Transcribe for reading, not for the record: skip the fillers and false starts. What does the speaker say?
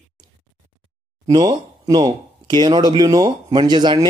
Know, know, KNOW, know म्हणजे जाणणे.